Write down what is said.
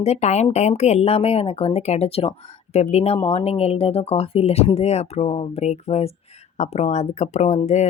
வந்து டைம்க்கு எல்லாமே எனக்கு வந்து கிடச்சிரும். இப்போ எப்படின்னா மார்னிங் எழுந்ததும் காஃபிலேருந்து அப்புறம் பிரேக்ஃபாஸ்ட், அப்புறம் அதுக்கப்புறம் வந்து.